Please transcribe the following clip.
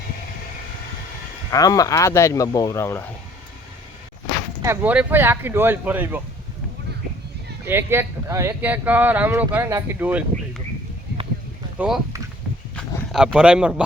આમ આ દાયરમાં બહુ રાવણા છે. એ મોરી ભાઈ આખી ડોલ ભરાઈ ગયો. એક એક એક એક રાવણું કરે ને આખી ડોલ ભરાઈ ગયો. તો આ ભરાઈ માર.